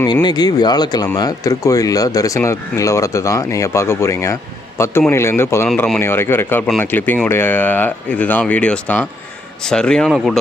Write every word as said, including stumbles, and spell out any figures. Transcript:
இன்றைக்கி வியாழக்கிழமை திருக்கோயிலில் தரிசன நிலவரத்தை தான் நீங்கள் பார்க்க போகிறீங்க. பத்து மணிலேருந்து பதினொன்றரை மணி வரைக்கும் ரெக்கார்ட் பண்ண கிளிப்பிங்குடைய இதுதான், வீடியோஸ் தான். சரியான கூட்டம்.